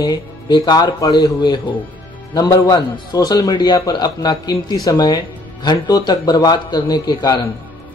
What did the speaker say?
बेकार पड़े हुए हो। Number 1, social media पर अपना कीमती समय घंटों तक बर्बाद करने के कारण।